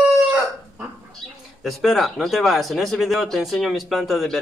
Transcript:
Espera, no te vayas, en este video te enseño mis plantas de